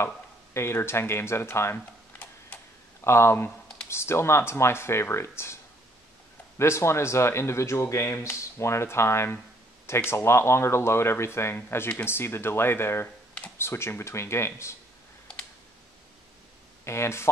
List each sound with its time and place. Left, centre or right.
0.6 s speech: left
3.0 s speech: left
6.6 s speech: left
16.8 s speech: left